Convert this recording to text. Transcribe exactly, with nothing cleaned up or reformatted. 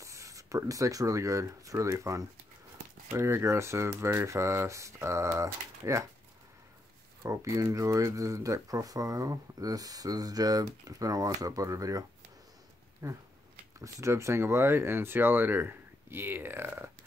This deck's really good. It's really fun. Very aggressive, very fast. Uh, yeah. Hope you enjoyed this deck profile. This is Jeb. It's been a while since I uploaded a video. Yeah. This is Jeb saying goodbye, and see y'all later. Yeah.